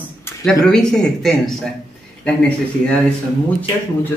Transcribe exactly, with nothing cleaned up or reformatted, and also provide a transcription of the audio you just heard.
La provincia es extensa, las necesidades son muchas, muchos.